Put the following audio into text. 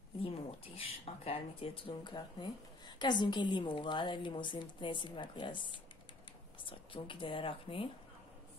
Limót is, akármit ide tudunk rakni. Kezdjünk egy limóval, egy limuzint nézzük meg, hogy azt hogy tudunk ide rakni.